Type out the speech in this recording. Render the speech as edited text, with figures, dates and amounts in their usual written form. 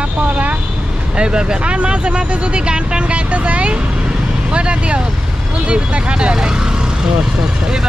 পড়া। এইভাবে। আর মাঝে মাঝে যদি গান টান গাইতে যাই, ওইটা দিয়েও পুঞ্জিটা খাটায় নাই। ও আচ্ছা আচ্ছা।